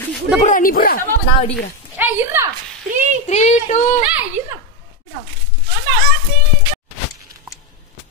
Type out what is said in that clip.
இந்த புறா, நீ புறா, நான் அடிக்கிறேன். ஏய் இருடா. 3 3 2 ஏய் இருடா.